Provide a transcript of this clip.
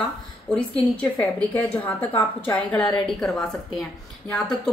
और इसके नीचे फैब्रिक है, जहां तक आप चाहें गला रेडी करवा सकते हैं। यहाँ तक तो।